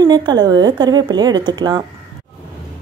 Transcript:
Neck அளவு கருவேப்பிலையை எடுத்துக்கலாம்.